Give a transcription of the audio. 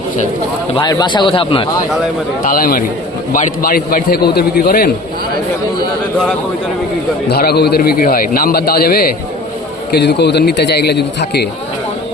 আচ্ছা, ভাইয়ের বাসা কোথায় আপনার? তালাইমারি। বাড়ি বাড়ি বাড়ি থেকে কবুতর বিক্রি করেন? ধরা কবুতর বিক্রি হয়। নাম্বার দেওয়া যাবে কেউ যদি কবুতর নিতে চায়, এগুলো যদি থাকে?